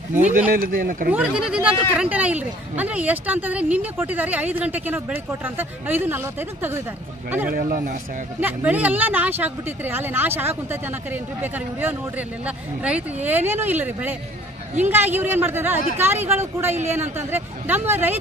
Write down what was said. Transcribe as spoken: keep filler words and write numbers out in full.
ಮೂರು ದಿನದಿಂದ ಅಂತೂ ಕರೆಂಟೇನ ಇಲ್ರಿ. ಅಂದ್ರೆ ಎಷ್ಟು ಅಂತಂದ್ರೆ ನಿನ್ನೆ ಕೊಟ್ಟಿದ್ದಾರೆ, ಐದು ಗಂಟೆಗೆ ಏನೋ ಬೆಳೆ ಕೊಟ್ರಂತ ಐದು ನಲ್ವತ್ತೈದಕ್ಕೆ ತೆಗೆದಿದ್ದಾರೆ. ಬೆಳೆ ಎಲ್ಲ ನಾಶ ಆಗ್ಬಿಟ್ಟಿತ್ರಿ, ಅಲ್ಲೇ ನಾಶ ಆಗ ಕುಂತೈತಿ ಅನ್ನಕರಿ ಏನ್ರಿ. ಬೇಕಾದ್ರೆ ವಿಡಿಯೋ ನೋಡ್ರಿ, ಅಲ್ಲೆಲ್ಲ ರೈತರು ಏನೇನೋ ಇಲ್ಲ ರೀ ಬೆಳೆ. ಹಿಂಗಾಗಿ ಇವ್ರು ಏನ್ ಮಾಡ್ತಾರೆ ಅಧಿಕಾರಿಗಳು ಕೂಡ ಇಲ್ಲಿ ಏನಂತಂದ್ರೆ ನಮ್ಮ ರೈತ.